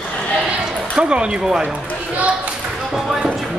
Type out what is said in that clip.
Kogo oni wołają?